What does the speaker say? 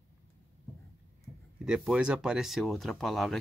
E depois apareceu outra palavra.